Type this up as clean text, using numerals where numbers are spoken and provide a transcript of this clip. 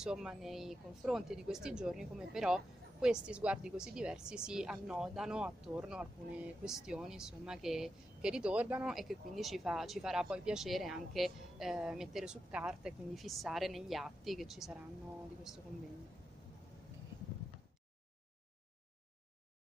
Insomma, nei confronti di questi giorni, come però questi sguardi così diversi si annodano attorno a alcune questioni, insomma, che ritornano e che quindi ci farà poi piacere anche mettere su carta e quindi fissare negli atti che ci saranno di questo convegno.